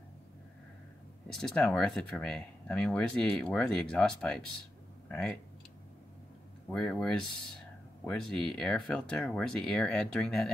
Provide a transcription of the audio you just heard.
It's just not worth it for me. I mean, where are the exhaust pipes, right? Where's the air filter? Where's the air entering that